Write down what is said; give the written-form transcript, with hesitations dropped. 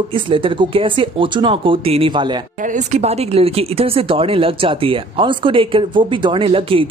इस लेटर को कैसे ओचुना को देने वाले हैं। खैर इसके बाद एक लड़की इधर से दौड़ने लग जाती है और उसको देखकर वो भी दौड़ने लग गई।